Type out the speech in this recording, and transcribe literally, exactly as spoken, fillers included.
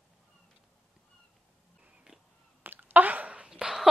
Oh,